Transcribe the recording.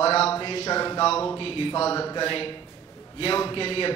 और अपनी शर्मगाहों की हिफाजत करें, ये उनके लिए।